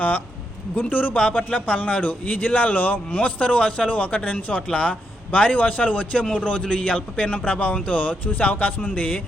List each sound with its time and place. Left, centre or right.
0.8 s speech: left
1.2 s a man's voice: left
3.2 s a man's voice: left